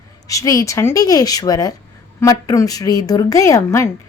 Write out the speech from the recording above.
ஸ்ரீ சண்டிகேஸ்வரர் மற்றும் ஸ்ரீ துர்க்கை அம்மன்.